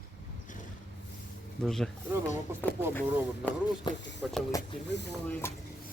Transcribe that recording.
Дуже. Робимо поступово, робимо нагрузку, почали з 7 хвилин.